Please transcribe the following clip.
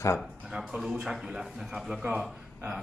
ครับ นะครับเขารู้ชัดอยู่แล้วนะครับ แล้วก็